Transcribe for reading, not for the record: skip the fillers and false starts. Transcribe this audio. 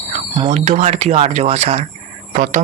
মধ্য ভারতীয় আর্য ভাষার প্রথম।